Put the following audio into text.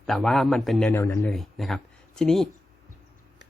แต่ว่ามันเป็นแนวๆนั้นเลยนะครับ ทีนี้